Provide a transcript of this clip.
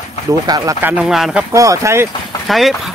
ดูหลักการทำงานนะครับ ก็ใช้